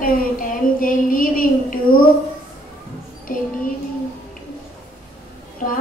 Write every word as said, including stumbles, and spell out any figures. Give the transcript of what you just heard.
Upon a time they live into they live into.